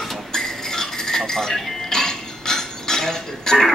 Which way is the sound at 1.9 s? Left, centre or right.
Centre.